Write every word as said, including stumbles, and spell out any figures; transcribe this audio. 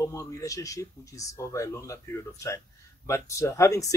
Formal relationship, which is over a longer period of time. But uh, having said